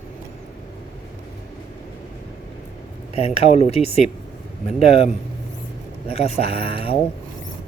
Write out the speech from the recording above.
แทงเข้ารูที่ 10 เหมือนเดิม แล้วก็สาว